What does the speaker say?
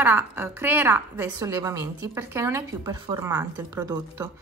Creerà dei sollevamenti perché non è più performante il prodotto.